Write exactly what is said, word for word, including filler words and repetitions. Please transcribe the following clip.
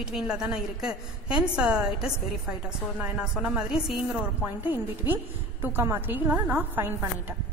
பிட்வீனில் தானே இருக்குது. Hence it is verified. So நான் நான் சொன்ன மாதிரி சிங்கிற ஒரு point in between two comma த்ரீல நான் ஃபைண்ட் பண்ணிட்டேன்.